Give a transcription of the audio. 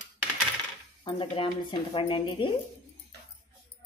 100 గ్రాముల చింతపండు అండి ఇది.